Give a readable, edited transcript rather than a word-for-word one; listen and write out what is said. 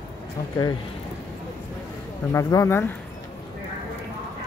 Ok. El McDonald's.